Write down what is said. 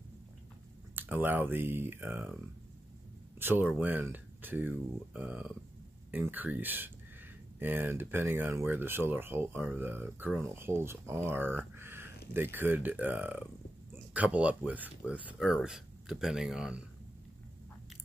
allow the solar wind to increase. And depending on where the solar hole or the coronal holes are, they could couple up with Earth, depending on